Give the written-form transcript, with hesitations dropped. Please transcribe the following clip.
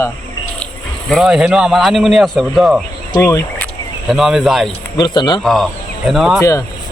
ধরো হেন আমার আনিগুনি আছে, বুঝছো? কই? হেন আমি যাই। গুরুস্থান না? হ্যাঁ, হেন। আচ্ছা।